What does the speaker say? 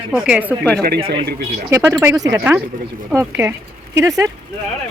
Okay, super. Starting ₹70 ಇದೆ. 70 ರೂಪಾಯಿಗೂ ಸಿಗುತ್ತಾ? ಓಕೆ, ಇದು ಸರ್?